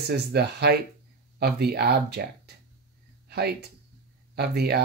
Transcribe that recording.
This is the height of the object. Height of the